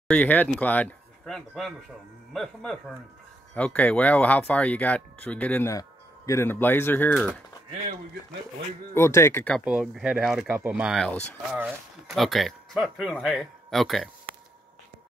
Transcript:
Where you heading, Clyde? Just trying to find us a mess room. Okay, well, how far you got? Should we get in the Blazer here? Or? Yeah, we get in that Blazer. We'll take a couple, head out a couple of miles. All right. Okay. About 2.5. Okay.